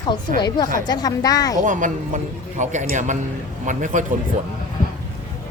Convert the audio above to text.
เขาสวยเผื่อเขาจะทำได้ เพราะว่ามันเขาแกะเนี่ยมันไม่ค่อยทนฝน